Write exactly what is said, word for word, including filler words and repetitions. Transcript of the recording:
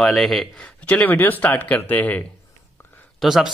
वाले हैं। तो चलिए वीडियो स्टार्ट करते हैं। तो सबसे।